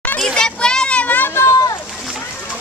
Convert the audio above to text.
¡Sí se puede! ¡Vamos!